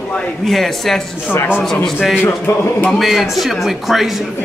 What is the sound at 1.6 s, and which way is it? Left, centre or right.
Speech, centre.